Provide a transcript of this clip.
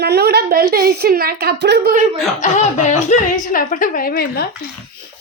నన్ను కూడా బెల్ట్ వేసింది, నాకు అప్పుడు పోయి. బెల్ట్ వేసినప్పుడే భయమైందా?